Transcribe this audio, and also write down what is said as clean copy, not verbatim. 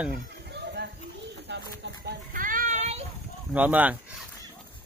Hi! Mama.